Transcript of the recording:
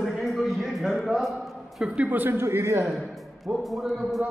देखें तो ये घर का 50% जो एरिया है वो पूरा का पूरा।